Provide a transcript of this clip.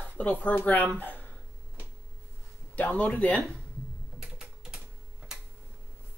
Little program downloaded in.